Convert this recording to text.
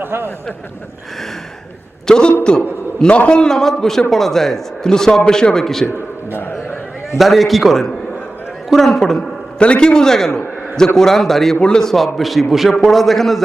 চতুর্থ, নফল নামাজ বসে পড়া যায়, কিন্তু সব বেশি হবে কিসে? দাঁড়িয়ে কি করেন? কোরআন পড়েন। তাহলে কি বোঝা গেল যে কোরআন দাঁড়িয়ে পড়লে সব বেশি, বসে পড়া যেখানে।